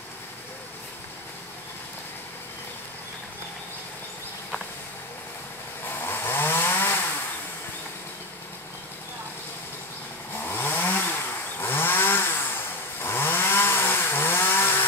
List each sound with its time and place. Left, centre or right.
5.9 s chainsaw: left
10.4 s chainsaw: left